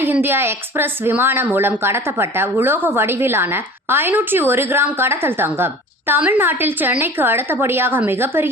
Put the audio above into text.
India express விமானம் மூலம் கடத்தப்பட்ட உலோக வடிவிலான 501 கிராம் கடத்தல் தங்கம். தமிழ்நாட்டில் சென்னைக்கு அடுத்தபடியாக மிகப்பெரிய